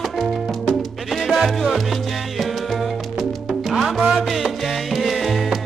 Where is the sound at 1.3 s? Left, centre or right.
Centre.